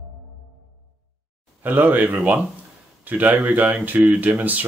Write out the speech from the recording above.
Hello everyone. Today we're going to demonstrate